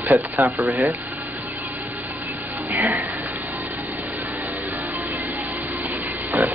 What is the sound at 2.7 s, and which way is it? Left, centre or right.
Music, right.